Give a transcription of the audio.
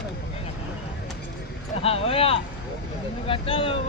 నిన్ను కట్టాలి.